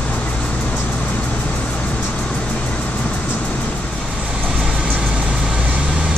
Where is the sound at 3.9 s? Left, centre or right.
Centre.